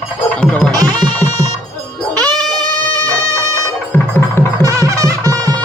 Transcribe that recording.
ಅಂಗವಾಗಿ.